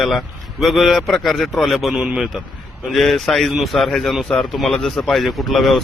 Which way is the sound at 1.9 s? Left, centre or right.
Centre.